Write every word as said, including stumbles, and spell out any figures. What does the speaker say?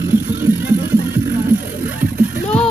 No.